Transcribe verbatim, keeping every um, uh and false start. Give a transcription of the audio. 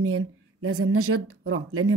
مين؟ لازم نجد را، لأني.